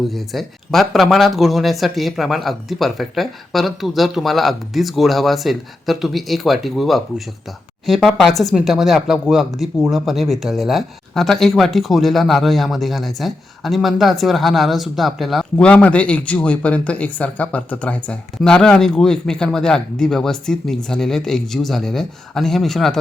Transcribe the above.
घ्यायचा आहे. भात प्रमाणात गोड होण्यासाठी हे प्रमाण अगदी परफेक्ट आहे, परंतु जर तुम्हाला अगदीच गोड हवा असेल तर तुम्ही एक वाटी गूळ वापरू शकता. हे पहा, 5च मिनिटांमध्ये आपला गूळ अगदी पूर्णपणे वितळलेला आहे. आता एक वाटी खोवलेला नारळ यामध्ये घालायचा आहे आणि मंद आचेवर हा नारळसुद्धा आपल्याला गुळामध्ये एकजीव होईपर्यंत एकसारखा परतत राहायचा आहे. नारळ आणि गूळ एकमेकांमध्ये अगदी व्यवस्थित मिक्स झालेले आहेत, एकजीव झालेले आहेत आणि हे मिश्रण आता